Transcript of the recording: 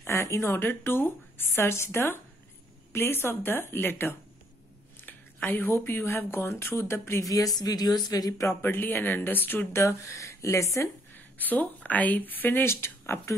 in order to search the place of the letter. I hope you have gone through the previous videos very properly and understood the lesson. So I finished up to